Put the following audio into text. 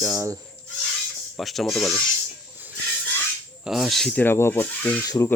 বিকাল 5টার মতো বাজে। শীতের আবহাওয়া পড়তে শুরু।